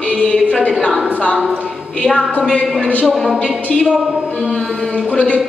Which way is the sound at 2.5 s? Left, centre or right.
Left.